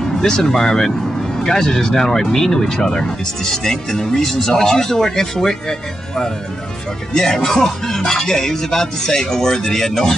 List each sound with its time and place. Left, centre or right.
0.0 s speech: centre
1.4 s music: centre